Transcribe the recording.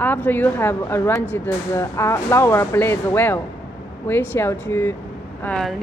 After you have arranged the lower blades well, we shall to.